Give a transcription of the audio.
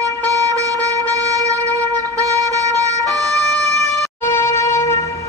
(no speech)